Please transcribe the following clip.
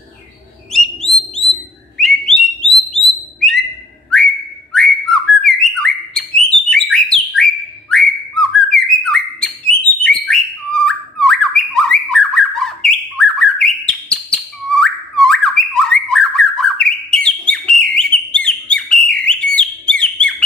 (no speech)